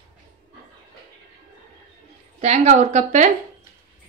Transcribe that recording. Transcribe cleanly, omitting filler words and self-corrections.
தேங்காய் 1 கப்பு.